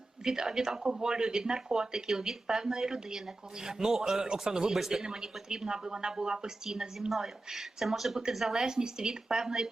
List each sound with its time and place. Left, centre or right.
0.3 s speech: centre
8.6 s speech: centre